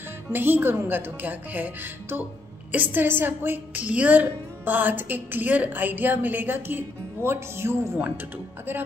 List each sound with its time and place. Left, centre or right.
0.3 s a woman's voice: right
7.2 s music: right